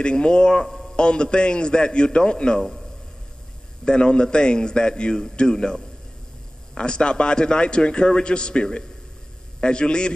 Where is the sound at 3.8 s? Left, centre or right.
Left.